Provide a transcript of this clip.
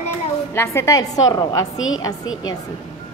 La Z del zorro, así, así y así.